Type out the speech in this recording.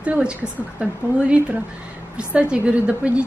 Бутылочка, сколько там, пол-литра. Представьте, я говорю, да пойди.